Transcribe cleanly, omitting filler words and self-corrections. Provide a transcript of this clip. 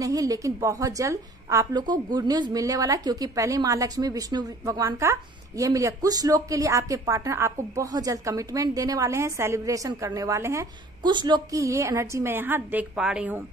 नहीं, लेकिन बहुत जल्द आप लोग को गुड न्यूज मिलने वाला, क्योंकि पहले महालक्ष्मी विष्णु भगवान का ये मिल गया। कुछ लोग के लिए आपके पार्टनर आपको बहुत जल्द कमिटमेंट देने वाले हैं, सेलिब्रेशन करने वाले हैं। कुछ लोग की ये एनर्जी मैं यहाँ देख पा रही हूँ।